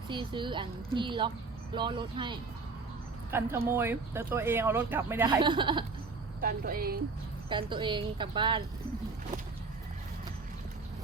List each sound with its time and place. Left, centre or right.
0.1 s speech: centre
6.4 s speech: right
7.5 s speech: centre